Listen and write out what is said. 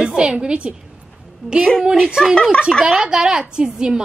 Se ngo ibiki? Bwira umuntu ikintu kigaragara kizima.